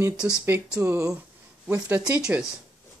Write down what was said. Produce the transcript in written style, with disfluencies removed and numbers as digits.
Need to speak with the teachers.